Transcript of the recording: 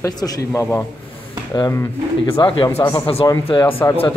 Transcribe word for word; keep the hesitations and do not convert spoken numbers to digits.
Pech zu schieben, aber ähm, wie gesagt, wir haben es einfach versäumt, der erste Halbzeit.